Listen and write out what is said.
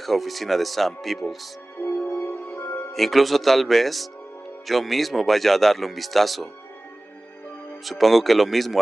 Oficina de Sam Peebles. Incluso tal vez yo mismo vaya a darle un vistazo. Supongo que lo mismo.